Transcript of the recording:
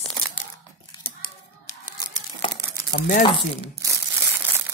Amazing.